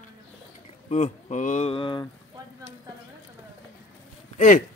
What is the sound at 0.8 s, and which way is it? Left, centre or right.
Speech, left.